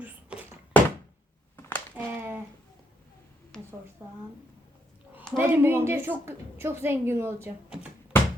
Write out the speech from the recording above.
Ne sorsam? Hadi Ben büyüyünce Muhammed. çok çok zengin olacağım.